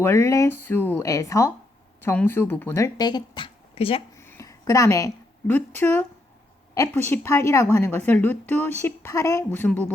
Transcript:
원래수에서 정수 부분을 빼겠다. 그지? 그 다음에 루트 F18이라고 하는 것은 루트 18의 무슨 부분?